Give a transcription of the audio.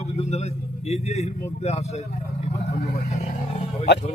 জানাই, এই যে এর মধ্যে আসে, ধন্যবাদ জানাই।